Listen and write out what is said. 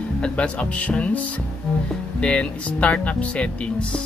Advanced options, then startup settings.